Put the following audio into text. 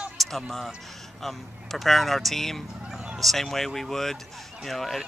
I'm preparing our team the same way we would, you know, at